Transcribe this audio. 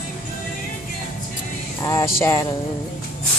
Eyeshadow.